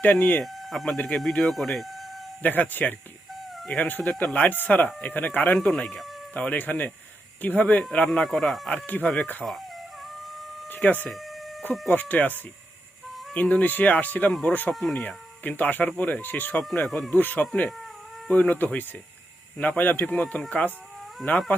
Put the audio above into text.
এটা নিয়ে আপনাদেরকে ভিডিও করে দেখাচ্ছি আর কি। এখানে শুধু একটা লাইট ছাড়া এখানে কারেন্টও নাই গা। তাহলে এখানে কিভাবে রান্না করা আর কিভাবে খাওয়া, ঠিক আছে? খুব কষ্টে আছি। ইন্দোনেশিয়া আসছিলাম বড় স্বপ্ন নিয়ে, কিন্তু আসার পরে সেই স্বপ্ন এখন দুঃস্বপ্নে পরিণত হয়েছে। না পাইলাম ঠিক মতন কাজ, না।